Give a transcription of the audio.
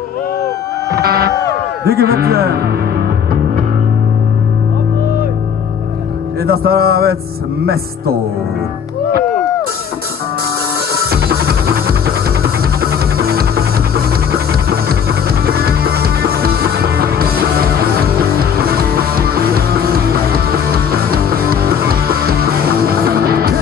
Díky, Petře. Jedna stará věc, Mesto.